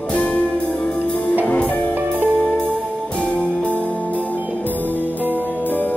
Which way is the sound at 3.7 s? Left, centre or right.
Right.